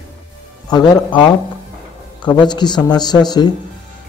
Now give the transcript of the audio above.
अगर आप कब्ज की समस्या से।